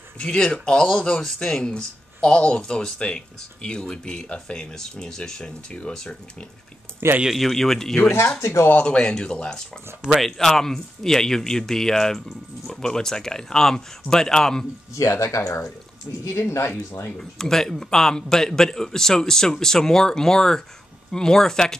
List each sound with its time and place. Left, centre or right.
0.2 s a man's voice: centre
7.2 s a man's voice: centre
8.7 s speech: centre
10.2 s a man's voice: centre
15.0 s speech: left
17.2 s a man's voice: centre